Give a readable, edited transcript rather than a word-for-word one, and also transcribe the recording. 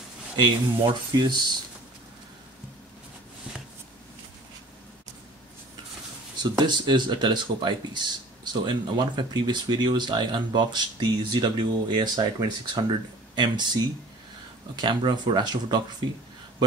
A Morpheus. So this is a telescope eyepiece. So in one of my previous videos, I unboxed the ZWO ASI 2600 MC, a camera for astrophotography. But